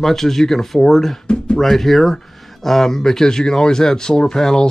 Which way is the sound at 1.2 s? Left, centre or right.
Left.